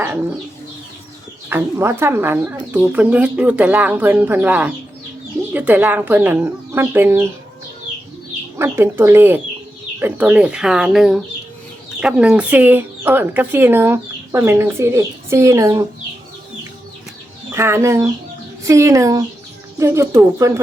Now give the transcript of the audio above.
อันหมอธรรมอันตูบเพิ่นอยู่ใต้ล่างเพิ่น เพิ่นว่า อยู่ใต้ล่างเพิ่นนั่น มันเป็นตัวเลข เป็นตัวเลข 51 กับ 14 เออ กับ 41 บ่แม่น 14 ดิ 41 51 41 อยู่ตูบเพิ่น